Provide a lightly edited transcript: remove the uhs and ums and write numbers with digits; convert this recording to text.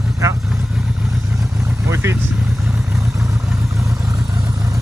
Ja. Mooie fiets.